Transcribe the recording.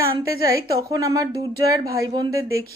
আনতে যাই তখন আমার দুর্জয়ের ভাই বোনদের দেখি।